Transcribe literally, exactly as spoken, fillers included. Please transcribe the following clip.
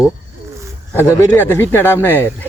আচ্ছা, বেটির হাতে ফিটনাটা আপনার।